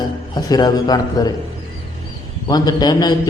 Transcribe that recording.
ಹಸಿರಾಗಿ ಕಾಣ್ತದೆ ರೀ. ಒಂದು ಟೈಮ್ನಾಗ.